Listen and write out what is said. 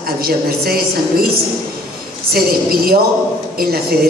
A Villa Mercedes San Luis, se despidió en la Federación.